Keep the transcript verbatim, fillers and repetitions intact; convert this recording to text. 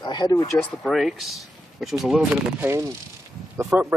I had to adjust the brakes, which was a little bit of a pain. The front brake.